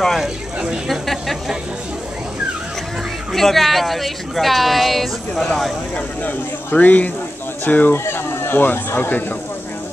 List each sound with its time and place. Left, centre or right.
0.0 s speech: centre
0.8 s a sound: centre
3.3 s speech: centre
5.9 s speech: left
7.9 s speech: left